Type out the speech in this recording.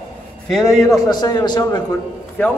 Þið eigið náttúrulega að segja við sjálf ykkur,